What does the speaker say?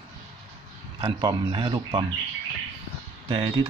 พันธุ์ปอมนะฮะลูกปอม แต่ที่